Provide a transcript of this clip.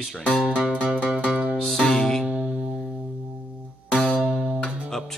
String, C, up